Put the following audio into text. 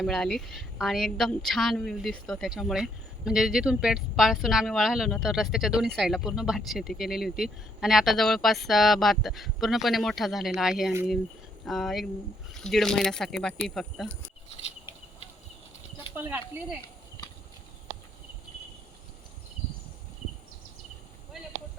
मिळाली आणि एकदम छान व्ह्यू दिसतो त्याच्यामुळे. म्हणजे जिथून पेठपासून आम्ही वळालो ना, तर रस्त्याच्या दोन्ही साईडला पूर्ण भात शेती केलेली होती आणि आता जवळपास भात पूर्णपणे मोठा झालेला आहे आणि 1-1.5 महिन्यासाठी बाकी फक्त. चप्पल घातली रे.